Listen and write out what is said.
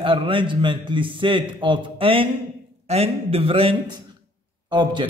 Arrangement لل set of n different object.